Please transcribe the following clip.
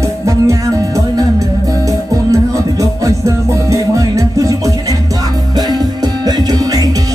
បងញ៉ាំហើយណាអូនណាអត់ទៅយកអុយសើបងទីមកហើយណាទូជាបងជាអ្នកគាត់ហេហេជួនេះ។